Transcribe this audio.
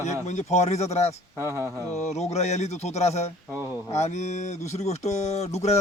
एक म्हणजे फवारणीचा त्रास, हा हा हा रोगराई आली तर तो त्रास आहे. हो हो हो आणि दुसरी गोष्ट डुकराचा.